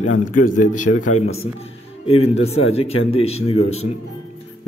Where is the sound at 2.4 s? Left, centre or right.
Left.